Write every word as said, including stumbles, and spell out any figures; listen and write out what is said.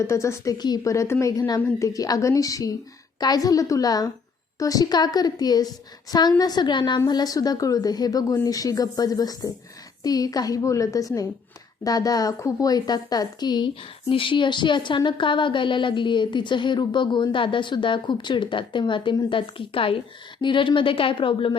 बोलतच असते की परत मेघना म्हणते की अगं निशी, काय झालं तुला? तू अशी का करतीयस? सांग ना सगळ्यांना, आम्हाला सुद्धा कळू दे. हे बघून निशी गप्पच बसते, ती काही बोलतच नाही. दादा खूप वैतागतात की निशी अशी अचानक का वागायला लागली आहे. तिचं हे रूप बघून दादासुद्धा खूप चिडतात. तेव्हा ते म्हणतात की काय नीरजमध्ये काय प्रॉब्लेम?